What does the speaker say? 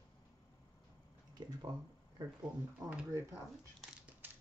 Andrew Bob, Eric Bolton, Andre Pavlich.